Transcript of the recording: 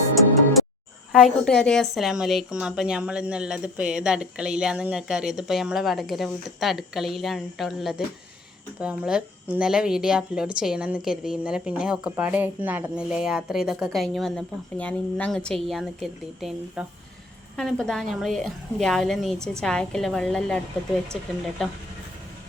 Hi കൂട്ടുകാരെ, അസ്സലാമു അലൈക്കും. അപ്പോൾ നമ്മളിന്നുള്ളത് ഇപ്പോൾ ഏത് അടുക്കളയിലാണ് നിങ്ങൾക്കറിയാം. ഇതിപ്പോൾ നമ്മളെ വടകര വീട്ടിലത്തെ അടുക്കളയിലാണ് കേട്ടോ ഉള്ളത്. അപ്പോൾ നമ്മൾ ഇന്നലെ വീഡിയോ അപ്ലോഡ് ചെയ്യണമെന്ന് കരുതി. ഇന്നലെ പിന്നെ ഒക്കെപ്പാടെയായിട്ട് നടന്നില്ല, യാത്ര ഇതൊക്കെ കഴിഞ്ഞ് വന്നപ്പോൾ. അപ്പോൾ ഞാൻ ഇന്നങ്ങ് ചെയ്യാമെന്ന് കരുതിയിട്ടേന് കേട്ടോ. ഞാനിപ്പോൾ ഇതാ നമ്മൾ രാവിലെ നീച്ച് ചായക്കെല്ലാം വെള്ളമെല്ലാം അടുപ്പത്ത് വെച്ചിട്ടുണ്ട് കേട്ടോ.